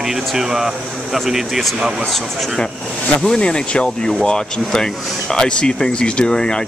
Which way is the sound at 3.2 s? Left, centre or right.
Centre.